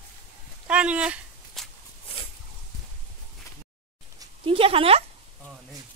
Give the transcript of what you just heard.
था नोङो दिंखिया खानो?